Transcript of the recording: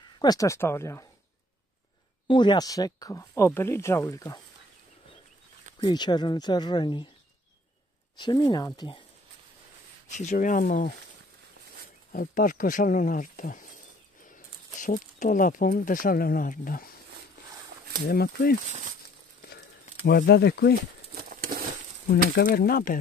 Questa è storia. Muri a secco, opera idraulica. Qui c'erano terreni seminati. Ci troviamo al Parco San Leonardo, sotto la fonte San Leonardo. Vediamo qui, guardate qui, una caverna aperta.